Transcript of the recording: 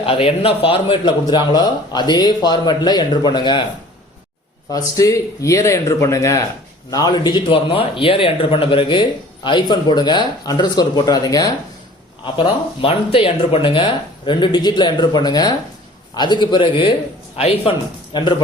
அதை என்ன ஃபார்மேட்டில் கொடுத்துருக்காங்களோ அதே ஃபார்மேட்டில் என்ட்ரு பண்ணுங்க. ஃபர்ஸ்ட்டு இயரை என்ட்ரு பண்ணுங்க. நாலு டிஜிட் வரணும். இயரை என்ட்ரு பண்ண பிறகு ஐஃபன் போடுங்க, அண்டர் ஸ்கோர் போட்டுறாதீங்க. அப்புறம் மந்த்தை என்ட்ரு பண்ணுங்க, ரெண்டு டிஜிட்ல என்ட்ரு பண்ணுங்க. அதுக்கு பிறகு ஐஃபன் என்ட்ரு.